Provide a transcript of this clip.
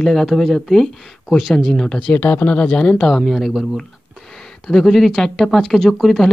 লাগাতে হবে যাতে কোশ্চেন চিহ্নটা আছে। এটা আপনারা জানেন, তাও আমি আরেকবার বললাম। তো দেখো, যদি 4টা 5কে যোগ করি তাহলে